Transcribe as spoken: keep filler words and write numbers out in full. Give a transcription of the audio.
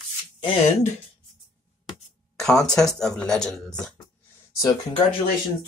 And Contest of Legends. So congratulations.